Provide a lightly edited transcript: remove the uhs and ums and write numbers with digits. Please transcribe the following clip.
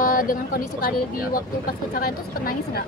Dengan kondisi Kak Adil di waktu pas kecelakaan itu sempat nangis nggak?